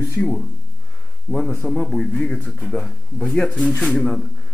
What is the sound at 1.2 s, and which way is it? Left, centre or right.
Speech, centre.